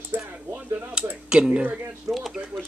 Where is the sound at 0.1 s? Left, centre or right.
Right.